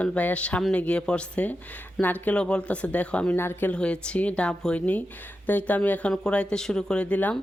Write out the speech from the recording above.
ভাইয়ের সামনে গিয়ে পড়ছে। নারকেলও বলতেছে দেখো আমি নারকেল হয়েছি, ডাব হইনি। তাই তো আমি এখন কোড়াইতে শুরু করে দিলাম।